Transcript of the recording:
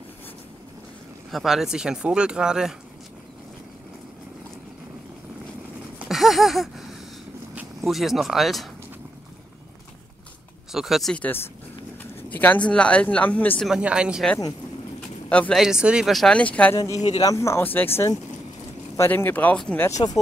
Da badet sich ein Vogel gerade. Gut, hier ist noch alt. So kürzt sich das. Die ganzen alten Lampen müsste man hier eigentlich retten. Aber vielleicht ist so die Wahrscheinlichkeit, wenn die hier die Lampen auswechseln, bei dem gebrauchten Wertstoff.